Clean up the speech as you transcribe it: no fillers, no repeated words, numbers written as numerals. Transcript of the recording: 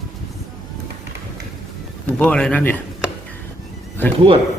หลวงพ่ออะไรนะเนี่ย ทวด